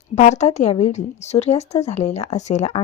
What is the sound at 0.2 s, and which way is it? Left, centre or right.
Speech, left.